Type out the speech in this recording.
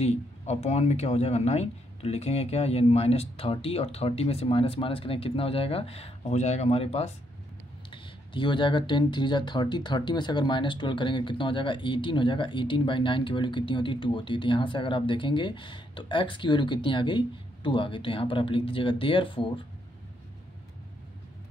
Upon में क्या हो जाएगा 9। तो लिखेंगे क्या, ये -30 और 30 में से माइनस माइनस करेंगे कितना हो जाएगा हमारे पास, तो ये हो जाएगा 10 3 जा 30, 30 में से अगर -12 करेंगे कितना हो जाएगा 18 हो जाएगा। 18 बाई 9 की वैल्यू कितनी होती है 2 होती है। तो यहाँ से अगर आप देखेंगे तो x की वैल्यू कितनी आ गई 2 आ गई। तो यहाँ पर आप लिख दीजिएगा देयरफॉर।